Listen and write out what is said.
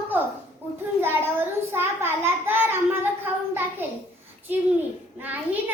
नको, उठून झाडावरून साप आला तर आम्हाला खाऊन टाकेल. चिमणी, नाही.